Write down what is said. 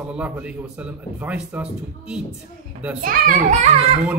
Wasallam advised us to eat the suhoor in the morning.